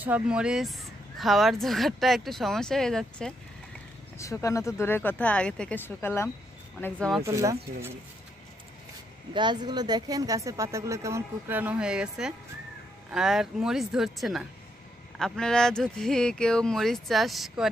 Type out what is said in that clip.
সব মরিচ খাওয়ার জোগাড়টা একটু সমস্যা হয়ে যাচ্ছে, শুকানো তো দূরের কথা, আগে থেকে শুকালাম, অনেক জমা করলাম। গাছগুলো দেখেন, গাছের পাতাগুলো কেমন কুকড়ানো হয়ে গেছে, আর মরিচ ধরছে না। আপনারা যদি কেউ মরিচ চাষ করেন।